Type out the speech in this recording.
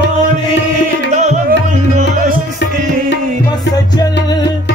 دا ګل ناستې. په سجل.